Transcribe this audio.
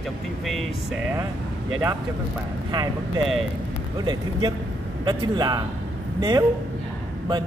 Trọng TV sẽ giải đáp cho các bạn hai vấn đề. Vấn đề thứ nhất đó chính là nếu mình